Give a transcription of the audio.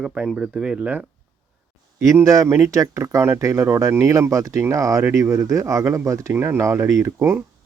பயன்படுத்தவே இல்லை. இந்த மினி டிராக்டருக்கான டெய்லரோட நீளம் பார்த்துட்டிங்கன்னா 6 அடி வருது. அகலம் பார்த்துட்டிங்கன்னா 4 அடி இருக்கும்.